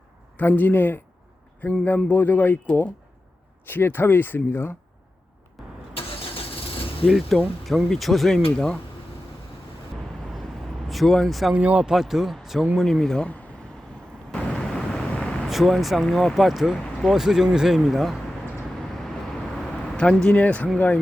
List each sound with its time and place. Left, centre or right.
0.3 s speech: left
5.6 s vehicle: centre
7.1 s speech: centre
10.8 s speech: centre
11.5 s speech: centre
11.9 s speech: centre
14.3 s vehicle: centre
15.4 s speech: centre
19.9 s speech: centre